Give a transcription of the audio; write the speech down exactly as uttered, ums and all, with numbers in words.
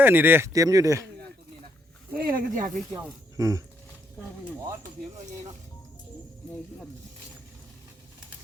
นี่เด้เตรียมอยู่เด้ เฮ้ยอะไรก็อยากไปเกี่ยว อืม อ๋อตัวผิวมันไงเนาะ ใน